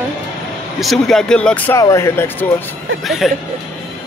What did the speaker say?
You see, we got Good Luck Sal right here next to us.